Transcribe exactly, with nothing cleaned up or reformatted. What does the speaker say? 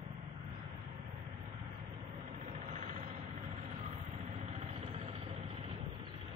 (no speech)